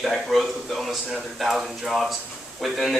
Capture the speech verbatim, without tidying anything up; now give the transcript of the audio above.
That growth with almost another thousand jobs within the